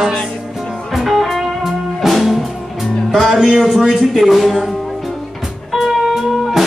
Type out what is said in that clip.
Buy me a Frigidaire.